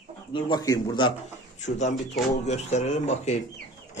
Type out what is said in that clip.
Dur bakayım buradan. Şuradan bir tavuğu gösterelim bakayım.